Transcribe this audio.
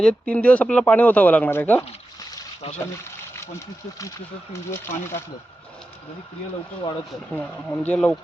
म्हणजे 3 दिवस आपल्याला पाणी ओतावं लागणार आहे का? साधारण 25 ते 30 लिटर 3 दिवस पाणी टाकलं तरी क्रिया लवकर वाढत जाते. म्हणजे लवकर.